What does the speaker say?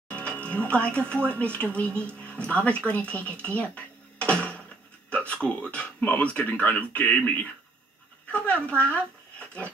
You guard the fort, Mr. Weenie. Mama's gonna take a dip. That's good. Mama's getting kind of gamey. Come on, Bob. There's